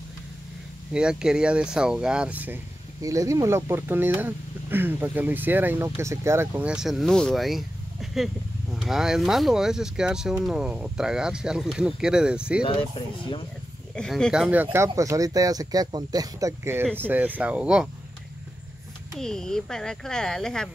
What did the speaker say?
Ella quería desahogarse y le dimos la oportunidad para que lo hiciera y no que se quedara con ese nudo ahí. Ajá, es malo a veces quedarse uno o tragarse algo que no quiere decir. La depresión. En cambio acá, pues ahorita ya se queda contenta que se desahogó. Sí, para aclararles a